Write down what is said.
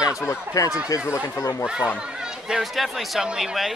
Parents and kids were looking for a little more fun. There's definitely some leeway.